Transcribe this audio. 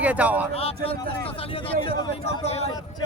যাওয়ার।